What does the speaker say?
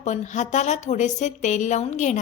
आपण हाताला थोडेसे तेल लावून घेणार.